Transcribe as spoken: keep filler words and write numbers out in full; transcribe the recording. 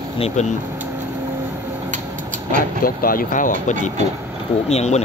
นี่เพิ่น มาจกต่ออยู่ข้าวออกเพิ่นสิปลูกปลูกเอียงบ่